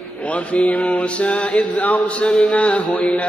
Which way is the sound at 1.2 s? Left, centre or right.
Left.